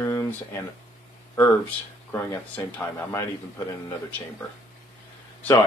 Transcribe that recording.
And herbs growing at the same time. I might even put in another chamber. So.